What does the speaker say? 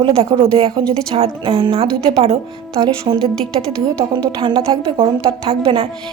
বলে দেখো রোদে এখন যদি ছাদ না ধুতে পারো তাহলে সন্ধ্যের দিকটাতে ধুয়ে, তখন তো ঠান্ডা থাকবে, গরম তার থাকবে না।